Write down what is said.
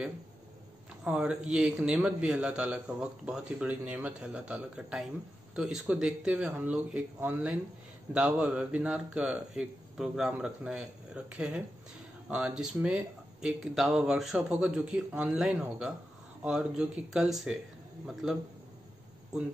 और ये एक नेमत भी है अल्लाह ताला का, वक्त बहुत ही बड़ी नेमत है अल्लाह ताला का टाइम। तो इसको देखते हुए हम लोग एक ऑनलाइन दावा वेबिनार का एक प्रोग्राम रखे हैं, जिसमें एक दावा वर्कशॉप होगा जो कि ऑनलाइन होगा और जो कि कल से मतलब।